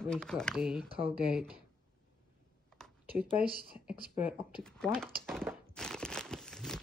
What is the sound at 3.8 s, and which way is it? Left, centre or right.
Speech, centre.